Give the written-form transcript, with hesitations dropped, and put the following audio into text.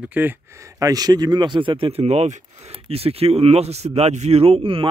Porque a enchente de 1979, isso aqui, nossa cidade virou um mar.